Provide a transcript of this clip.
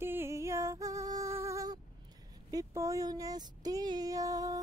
Year, before you next year.